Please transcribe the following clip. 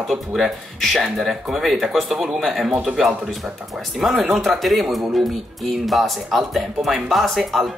Oppure scendere. Come vedete, questo volume è molto più alto rispetto a questi, ma noi non tratteremo i volumi in base al tempo, ma in base al